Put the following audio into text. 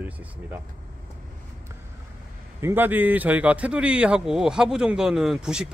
수 있습니다. 윙바디 저희가 테두리하고 하부 정도는 부식